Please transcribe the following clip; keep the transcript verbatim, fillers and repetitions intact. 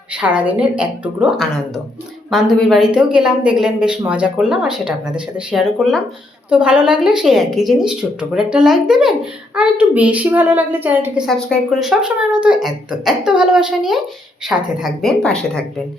সারাদিনের এক টুকরো আনন্দ। বান্ধবীর বাড়িতেও গেলাম, দেখলেন বেশ মজা করলাম, আর সেটা আপনাদের সাথে শেয়ারও করলাম। তো ভালো লাগলে সেই একই জিনিস ছোট্ট করে একটা লাইক দেবেন, আর একটু বেশি ভালো লাগলে চ্যানেলটিকে সাবস্ক্রাইব করে সবসময়ের মতো এত এত ভালোবাসা নিয়ে সাথে থাকবেন, পাশে থাকবেন।